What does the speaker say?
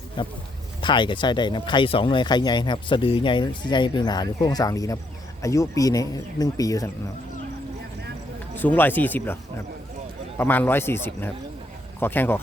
นะครับ ถ่ายก็ใช้ได้นะครับไข่สองหน่วยไข่ใหญ่นะครับสะดือใหญ่ใหญ่ไปหนาหรือโครงสร้างดีนะครับ อายุปีใน1 ปีอยู่สั่นนะครับ สูง140เหรอนะครับ ประมาณ140นะครับ ขอแข้งขอ